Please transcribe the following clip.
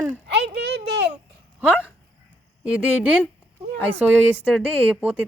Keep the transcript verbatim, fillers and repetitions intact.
I didn't. Huh? You didn't? I saw you yesterday. You put it.